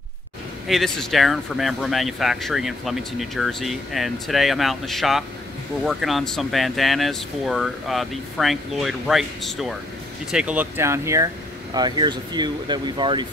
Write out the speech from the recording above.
Hey, this is Darren from Ambro Manufacturing in Flemington, New Jersey, and today I'm out in the shop. We're working on some bandanas for the Frank Lloyd Wright store. If you take a look down here, here's a few that we've already